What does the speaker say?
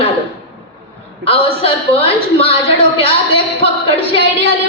आलं. अहो सरपंच, माझ्या डोक्यात एक फक्कडशी आयडिया आली.